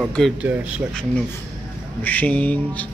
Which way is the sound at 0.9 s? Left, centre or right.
Centre.